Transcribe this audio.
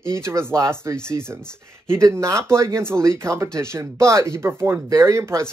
Each of his last 3 seasons. He did not play against elite competition, but he performed very impressively.